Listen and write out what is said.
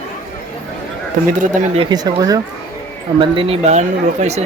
તો મિત્રો, તમે દેખી શકો છો આ મંદિરની બહારનું લોકેશન.